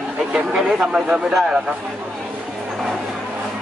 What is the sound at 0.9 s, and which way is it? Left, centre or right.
Speech, centre.